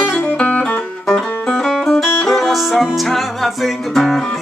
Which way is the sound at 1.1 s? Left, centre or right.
Centre.